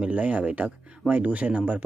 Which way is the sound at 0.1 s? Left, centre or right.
Right.